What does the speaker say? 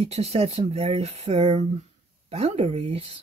To set some very firm boundaries.